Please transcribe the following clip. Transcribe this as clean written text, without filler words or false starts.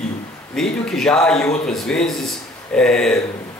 Lídio que já em outras vezes